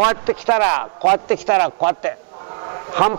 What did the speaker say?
うやってきたら、こうやってきたら、こうやって。反